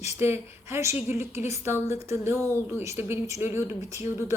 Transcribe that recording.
İşte her şey güllük gülistanlıktı, ne oldu? İşte benim için ölüyordu, bitiyordu da.